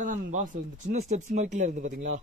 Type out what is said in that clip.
நண்பா. ஸோ இந்த சின்ன ஸ்டெப்ஸ் மாதிரி கீழே இருந்து பார்த்தீங்களா.